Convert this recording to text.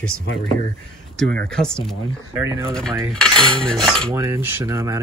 Here's why we're here doing our custom one. I already know that my trim is 1 inch and then I'm adding